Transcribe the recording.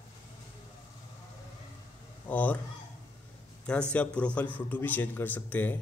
और यहाँ से आप प्रोफाइल फ़ोटो भी चेंज कर सकते हैं।